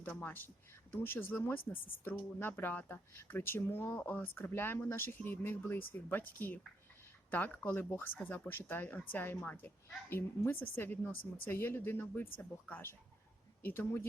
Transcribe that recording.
Домашні, тому що злимось на сестру, на брата, кричимо, оскорбляємо наших рідних, близьких, батьків. Так, коли Бог сказав: "Почитай отця і матір". І ми це все відносимо. Це є людина вбивця, Бог каже. І тому